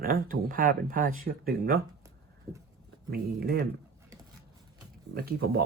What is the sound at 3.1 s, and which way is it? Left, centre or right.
Speech, right.